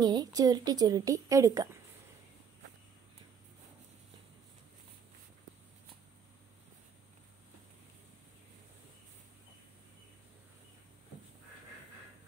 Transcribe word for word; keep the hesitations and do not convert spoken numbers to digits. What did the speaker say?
ഇങ്ങനെ ചുരുട്ടി ചുരുട്ടി എടുക്കാം.